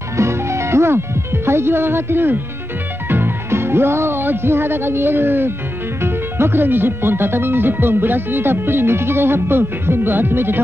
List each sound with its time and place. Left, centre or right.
0.2 s music: right
3.1 s speech: right